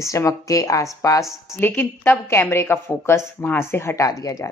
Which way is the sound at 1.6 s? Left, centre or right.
Left.